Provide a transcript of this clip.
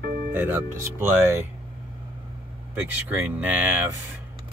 Head-up display, big screen nav.